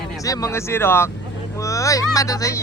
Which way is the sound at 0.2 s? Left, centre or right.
Centre.